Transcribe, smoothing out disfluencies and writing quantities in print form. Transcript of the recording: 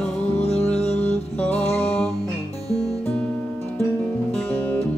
The rhythm of your heart.